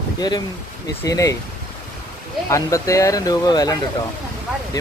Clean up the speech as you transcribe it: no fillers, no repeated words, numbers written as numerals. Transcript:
ഈ ഒരു മെഷീനേ 55,000 രൂപ വില ഉണ്ട് കേട്ടോ.